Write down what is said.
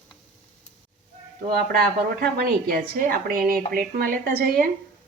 તો આપણા પરોઠા બની ગયા છે. આપણે એને એક પ્લેટમાં લેતા જઈએ.